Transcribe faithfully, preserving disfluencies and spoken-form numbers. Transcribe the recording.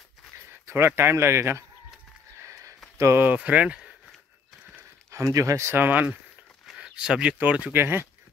थोड़ा टाइम लगेगा। तो फ्रेंड हम जो है सामान सब्जी तोड़ चुके हैं।